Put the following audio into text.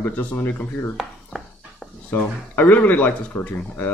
But just on the new computer. So I really, really like this cartoon.